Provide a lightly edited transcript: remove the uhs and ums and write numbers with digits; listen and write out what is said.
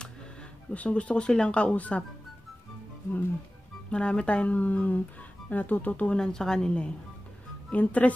Gustong gusto ko silang kausap. Marami tayong natututunan sa kanila eh. Interest.